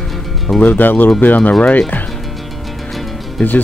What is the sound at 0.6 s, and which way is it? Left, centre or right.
Speech, left.